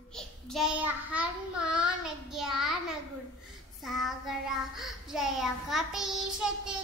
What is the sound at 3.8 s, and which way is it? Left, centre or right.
Child singing, centre.